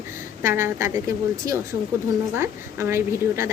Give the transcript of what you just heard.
তাদেরকে বলছি অসংখ্য ধন্যবাদ আমার এই ভিডিওটা।